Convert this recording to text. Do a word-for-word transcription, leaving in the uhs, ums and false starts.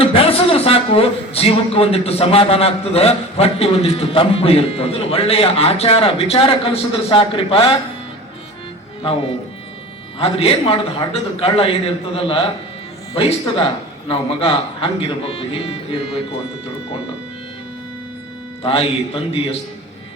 ಬೆಳೆಸಿದ್ರೆ ಸಾಕು, ಜೀವಕ್ಕೆ ಒಂದಿಷ್ಟು ಸಮಾಧಾನ ಆಗ್ತದ, ಹೊಟ್ಟೆ ಒಂದಿಷ್ಟು ತಂಪು ಇರ್ತದ. ಒಳ್ಳೆಯ ಆಚಾರ ವಿಚಾರ ಕಲಿಸಿದ್ರೆ ಸಾಕ್ರಿಪ ನಾವು. ಆದ್ರೆ ಏನ್ ಮಾಡೋದು, ಹಡ್ಡದ ಕಳ್ಳ ಏನಿರ್ತದಲ್ಲ, ಬಯಸ್ತದ ನಾವು ಮಗ ಹಂಗಿರ್ಬೇಕು ಹಿಂಗ್ ಇರ್ಬೇಕು ಅಂತ ತಿಳ್ಕೊಂಡು. ತಾಯಿ ತಂದೆಯ.